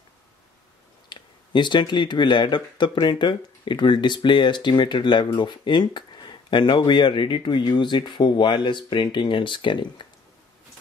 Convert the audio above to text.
Instantly it will add up the printer. It will display estimated level of ink, and now we are ready to use it for wireless printing and scanning.